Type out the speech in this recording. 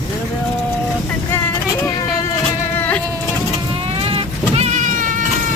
안녕하세요. 안녕하세요.